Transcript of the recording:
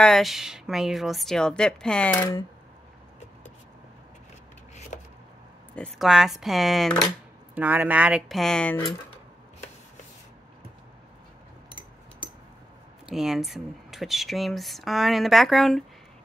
Brush, my usual steel dip pen, this glass pen, an automatic pen, and some Twitch streams on in the background.